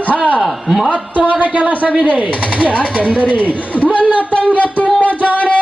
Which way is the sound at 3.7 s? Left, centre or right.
Left.